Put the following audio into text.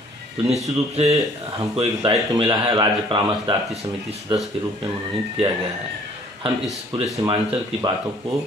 तो निश्चित रूप से हमको एक दायित्व मिला है, राज्य परामर्शदात्री समिति सदस्य के रूप में मनोनीत किया गया है। हम इस पूरे सीमांचल की बातों को।